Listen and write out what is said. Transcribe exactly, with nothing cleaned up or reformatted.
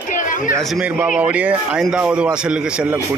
இந்த அஜ்மீர் பாபாவுடைய ஐந்தாவது வாசலுக்கு செல்லக்கூடிய.